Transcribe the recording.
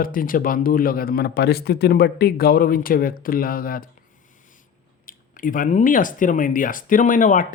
ప్రవర్తించే బంధువుల్లో కాదు, మన పరిస్థితిని బట్టి గౌరవించే వ్యక్తుల్లో కాదు. ఇవన్నీ అస్థిరమైంది. అస్థిరమైన వాటి.